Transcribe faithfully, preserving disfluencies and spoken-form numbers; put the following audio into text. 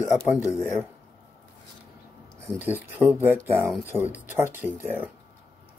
Up under there and just curve that down so it's touching there.